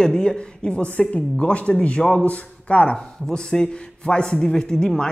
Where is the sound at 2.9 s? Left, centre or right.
Centre.